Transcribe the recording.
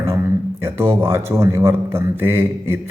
ಯತೋ ವಾಚೋ ನಿವರ್ತಂತೆ.